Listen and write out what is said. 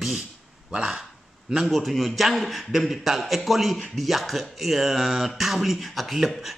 Bii voilà, nangootuñoo jàng, dem di taal école yi, di yàq table yi ak lépp.